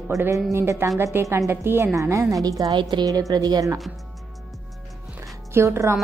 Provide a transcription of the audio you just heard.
ഒടുവിൽ നിന്റെ തങ്കത്തെ കണ്ടെത്തി എന്നാണ് നടി ഗായത്രിയുടെ പ്രതികരണം. ക്യൂട്ട്.